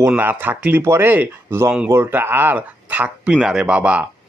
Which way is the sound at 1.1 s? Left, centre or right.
Right.